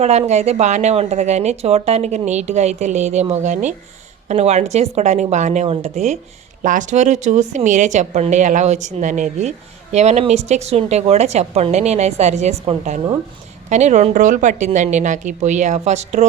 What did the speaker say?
చేసుకోవడానికి అయితే బాగానే ఉంటుంది, కానీ చూడటానికి నీట్గా అయితే లేదేమో కానీ మనం వంట చేసుకోవడానికి బాగానే ఉంటుంది. లాస్ట్ వరకు చూసి మీరే చెప్పండి ఎలా వచ్చింది అనేది. ఏమైనా మిస్టేక్స్ ఉంటే కూడా చెప్పండి, నేను అవి సరి చేసుకుంటాను. కానీ 2 రోజులు పట్టిందండి నాకు ఈ పొయ్యి. ఫస్ట్ రోజు.